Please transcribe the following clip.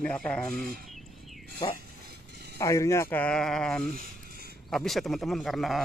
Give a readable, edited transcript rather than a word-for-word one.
Ini akan, Pak, airnya akan habis ya teman-teman, karena